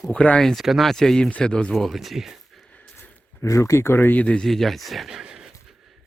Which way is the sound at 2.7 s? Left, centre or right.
Left.